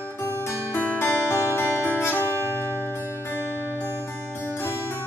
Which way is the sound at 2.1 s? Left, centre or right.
Right.